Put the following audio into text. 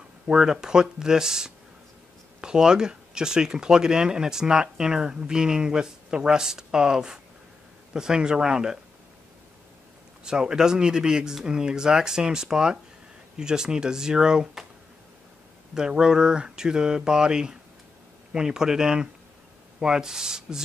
where to put this plug, just so you can plug it in and it's not intervening with the rest of the things around it. So it doesn't need to be in the exact same spot. You just need to zero the rotor to the body when you put it in while it's